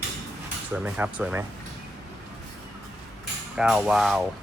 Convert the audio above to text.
สวยไหมครับ สวยไหม9วาล์ว